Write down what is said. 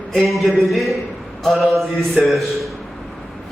Engebeli araziyi sever.